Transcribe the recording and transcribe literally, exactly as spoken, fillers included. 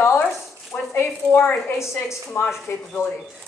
With A four and A six Temash capability.